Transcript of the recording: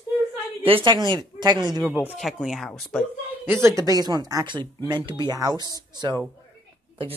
This technically they were both technically a house, but this is like the biggest one that's actually meant to be a house. So, like, just.